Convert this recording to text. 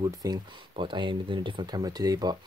Thing, but I am using a different camera today. But